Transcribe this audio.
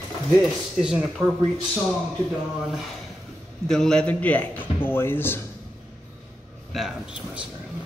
This is an appropriate song to don the leather jacket, boys. Nah, I'm just messing around.